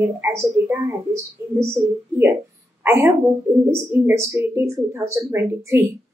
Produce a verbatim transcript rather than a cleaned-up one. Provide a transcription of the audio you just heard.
As a data analyst in the same year. I have worked in this industry till two thousand twenty-three.